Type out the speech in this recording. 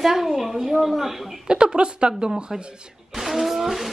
Это просто так дома ходить.